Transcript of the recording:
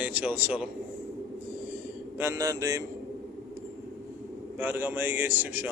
Çalışalım. Ben neredeyim? Bergama'yı geçtim şu an.